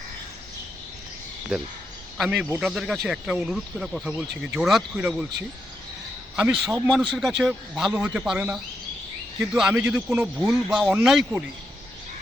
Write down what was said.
দেন। আমি ভোটারদের কাছে একটা অনুরোধ করে কথা বলছি, কি জোরহাত করে বলছি, আমি সব মানুষের কাছে ভালো হতে পারে না, কিন্তু আমি যদি কোনো ভুল বা অন্যায় করি।